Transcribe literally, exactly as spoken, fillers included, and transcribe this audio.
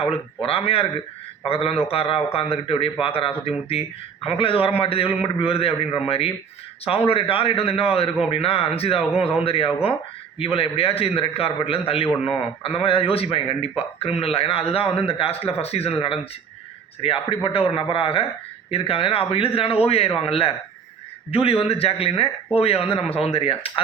அவளுக்கு பொறாமையாக இருக்குது. பக்கத்தில் வந்து உட்காரா, உட்காந்துக்கிட்டு அப்படியே பார்க்குறா சுற்றி முற்றி, நமக்குலாம் எதுவும் வர மாட்டேது, இவளுக்கு மட்டும் இப்படி வருது அப்படின்ற மாதிரி. ஸோ அவங்களுடைய டார்கெட் வந்து என்னவாக இருக்கும் அப்படின்னா, அன்சிதாவுக்கும் சௌந்தர்யாவுக்கும் இவளை எப்படியாச்சும் இந்த ரெட் கார்பெட்லேருந்து தள்ளி விடணும், அந்த மாதிரி ஏதாவது யோசிப்பாங்க கண்டிப்பாக கிரிமினலாக. ஏன்னா அதுதான் வந்து இந்த டாஸ்கில் ஃபஸ்ட் சீசனில் நடந்துச்சு. சரி, அப்படிப்பட்ட ஒரு நபராக இருக்காங்க. ஏன்னா அப்போ இழுத்துட்டாங்கன்னா ஓவியா ஆயிடுவாங்கல்ல. ஜூலி வந்து ஜாக்லின்னு, ஓவியா வந்து நம்ம சௌந்தர்யா.